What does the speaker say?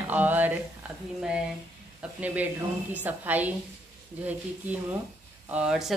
और अभी मैं अपने बेडरूम की सफाई जो है कि की हूँ। और।